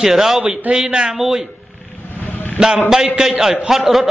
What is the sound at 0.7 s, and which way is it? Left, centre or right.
Speech, right.